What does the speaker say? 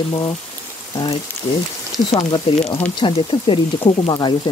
뭐 추수한 것들이 엄청한데 특별히 이제 고구마가 요새.